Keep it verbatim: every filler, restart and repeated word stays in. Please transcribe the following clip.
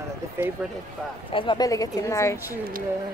The favorite part. As my belly getting large.